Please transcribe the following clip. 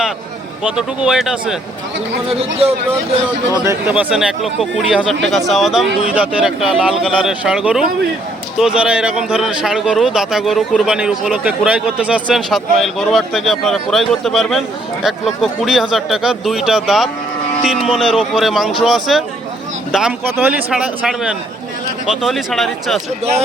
কতটুকু ওয়েট আছে? তো দেখতে পাচ্ছেন 1,20,000 টাকা চাওয়া দাম, দুই দাঁতের একটা লাল কালারের ষাড় গরু। তো যারা এরকম ধরনের ষাড় গরু, দাতা গরু কুরবানির উপলক্ষে ক্রয় করতে চাচ্ছেন, 7 মাইল গরুহাট থেকে আপনারা ক্রয় করতে পারবেন। 1,20,000 টাকা, দুইটা দাঁত, 3 মনের ওপরে মাংস আছে। দাম কত হলেই ছাড়বেন? কত হলেই ছাড়ার ইচ্ছা আছে?